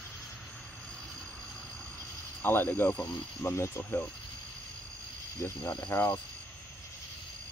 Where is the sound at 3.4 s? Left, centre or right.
Left.